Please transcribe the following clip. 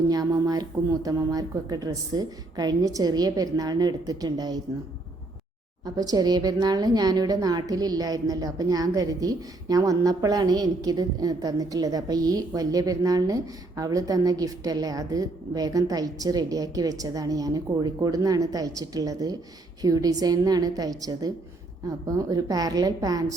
കുഞ്ഞാമ്മമാർക്കും മൂത്തമ്മമാർക്കും ഒക്കെ ഡ്രസ്സ് കഴിഞ്ഞ ചെറിയ പെരുന്നാളിന് എടുത്തിട്ടുണ്ടായിരുന്നു. അപ്പോൾ ചെറിയ പെരുന്നാളിന് ഞാനിവിടെ നാട്ടിലില്ലായിരുന്നല്ലോ. അപ്പോൾ ഞാൻ കരുതി ഞാൻ വന്നപ്പോഴാണ് എനിക്കിത് തന്നിട്ടുള്ളത്. അപ്പോൾ ഈ വലിയ പെരുന്നാളിന് അവൾ തന്ന ഗിഫ്റ്റല്ലേ, അത് വേഗം തയ്ച്ച് റെഡിയാക്കി വെച്ചതാണ്. ഞാൻ കോഴിക്കോട് നിന്നാണ് തയ്ച്ചിട്ടുള്ളത്, ഹ്യൂ ഡിസൈനിൽ നിന്നാണ് തയ്ച്ചത്. അപ്പോൾ ഒരു പാരലൽ പാൻസ്.